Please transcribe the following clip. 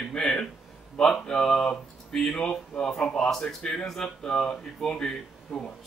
Made, but we know from past experience that it won't be too much.